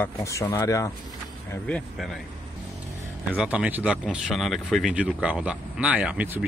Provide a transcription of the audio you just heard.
A concessionária... É ver? Pera aí. Exatamente da concessionária que foi vendido o carro, da Naya, Mitsubishi.